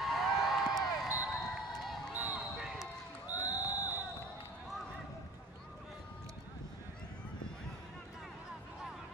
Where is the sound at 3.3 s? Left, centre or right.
Left.